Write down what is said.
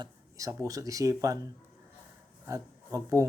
Sa puso't isipan. At wag po.